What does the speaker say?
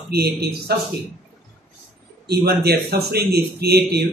Creative suffering. Even their suffering is creative.